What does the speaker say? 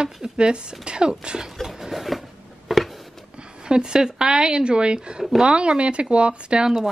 This tote. It says, I enjoy long romantic walks down the